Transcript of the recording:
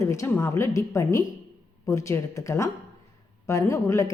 வச்ச மாவில் டிப் பண்ணி பொரித்து எடுத்துக்கலாம். பாருங்கள், உருளைக்கிழங்கு.